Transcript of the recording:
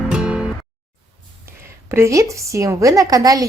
Привіт всім! Ви на каналі.